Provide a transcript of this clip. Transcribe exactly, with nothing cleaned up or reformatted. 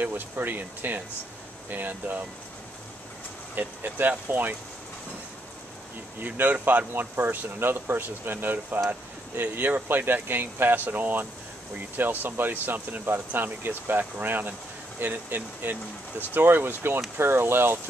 It was pretty intense. And um, at, at that point, you, you've notified one person, another person's been notified. You ever played that game, Pass It On, where you tell somebody something and by the time it gets back around, and, and, and, and the story was going parallel to